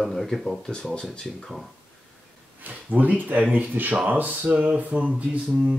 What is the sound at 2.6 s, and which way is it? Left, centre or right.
Speech, right.